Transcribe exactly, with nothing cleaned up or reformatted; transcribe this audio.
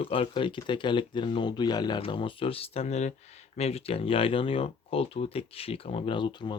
Arka iki tekerleklerin olduğu yerlerde amortisör sistemleri mevcut, yani yaylanıyor. Koltuğu tek kişilik ama biraz oturmalı.